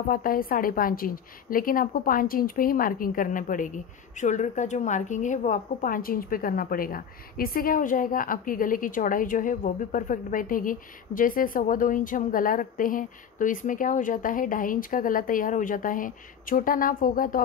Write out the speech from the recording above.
आता है 5.5 इंच, लेकिन आपको 5 इंच पे ही मार्किंग करनी पड़ेगी। शोल्डर का जो मार्किंग है वो आपको 5 इंच पे करना पड़ेगा। इससे क्या हो जाएगा, आपकी गले की चौड़ाई जो है वो भी परफेक्ट बैठेगी। जैसे 2.25 इंच हम गला रखते हैं तो इसमें क्या हो जाता है, 2.5 इंच का गला तैयार हो जाता है। छोटा नाप होगा तो।